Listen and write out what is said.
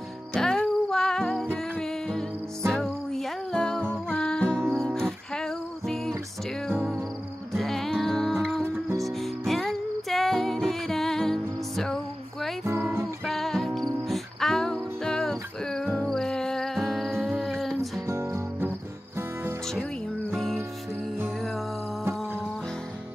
The water is so yellow, I'm a healthy student, indebted and so grateful, vacuum out the fluids. Chew your meat for you.